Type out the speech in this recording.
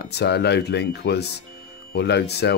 Loadlink was, or load cell